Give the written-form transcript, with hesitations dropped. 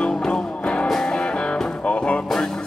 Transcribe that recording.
So long. A heartbreaker.